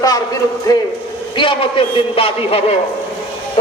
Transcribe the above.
তার বিরুদ্ধে কিয়ামতের দিন বাদী হব।